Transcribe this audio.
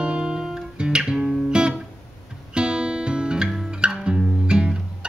(no speech)